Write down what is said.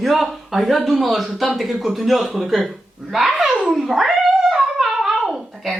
А я думала, що там таке котенятко, таке. Таке.